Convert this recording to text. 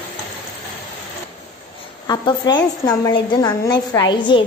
അപ്പോൾ ഫ്രണ്ട്സ്, നമ്മളിത് നന്നായി ഫ്രൈ ചെയ്ത്.